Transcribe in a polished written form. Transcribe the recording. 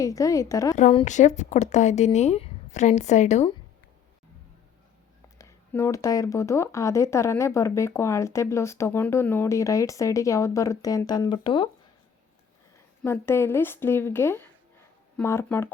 ಈಗ ಈ ಥರ ರೌಂಡ್ ಶೇಪ್ ಕೊಡ್ತಾ ಇದ್ದೀನಿ ಫ್ರಂಟ್ ಸೈಡು. ನೋಡ್ತಾ ಇರ್ಬೋದು, ಅದೇ ಥರನೇ ಬರಬೇಕು. ಅಳತೆ ಬ್ಲೌಸ್ ತೊಗೊಂಡು ನೋಡಿ ರೈಟ್ ಸೈಡಿಗೆ ಯಾವ್ದು ಬರುತ್ತೆ ಅಂತ ಅಂದ್ಬಿಟ್ಟು. ಮತ್ತು ಇಲ್ಲಿ ಸ್ಲೀವ್ಗೆ ಮಾರ್ಕ್ ಮಾಡ್ಕೊಂಡು.